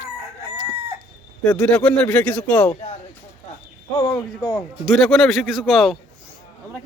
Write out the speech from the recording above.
দুইটা কন্যার বিষয়ে কিছু কও। দুইটা কন্যার বিষয়ে কিছু কও।